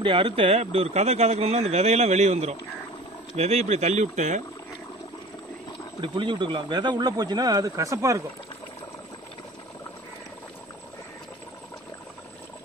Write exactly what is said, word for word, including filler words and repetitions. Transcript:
இப்படி அறுத்து இப்படி ஒரு கதை கதக்கணும்னா அந்த விதையெல்லாம் வெளியே வந்துடும். விதையை இப்படி தள்ளி விட்டு இப்படி புளிஞ்சு விட்டுக்கலாம். விதை உள்ளே போச்சுன்னா அது கசப்பாக இருக்கும்.